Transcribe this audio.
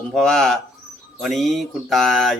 เพราะว่า วันนี้คุณตา